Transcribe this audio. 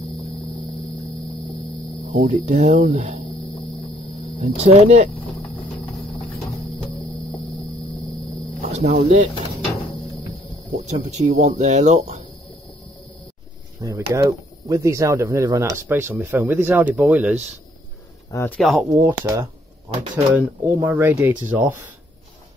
Hold it down and turn it. That's now lit. What temperature you want there, look. There we go. With these Aldi, I've nearly run out of space on my phone. With these Aldi boilers, to get hot water, I turn all my radiators off.